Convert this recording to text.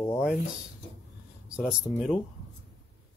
Lines. So that's the middle.